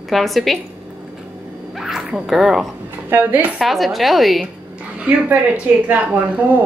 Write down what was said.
Can I have a sippy? Oh, girl. Now this How's it jelly? You better take that one home.